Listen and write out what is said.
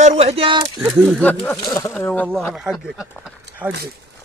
غير وحده. اي والله بحقك حقك.